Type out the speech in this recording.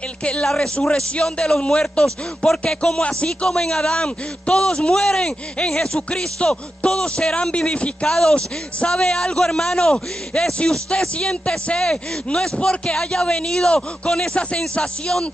La resurrección de los muertos, porque así como en Adán todos mueren, en Jesucristo todos serán vivificados. ¿Sabe algo, hermano? Si usted siente sed, no es porque haya venido con esa sensación.